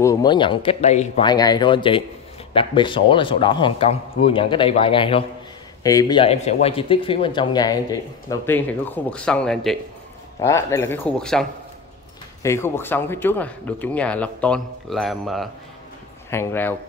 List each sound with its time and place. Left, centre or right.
0.0 s a man's voice: centre
12.4 s speech: centre